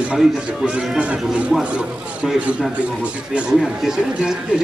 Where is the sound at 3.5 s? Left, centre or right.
Centre.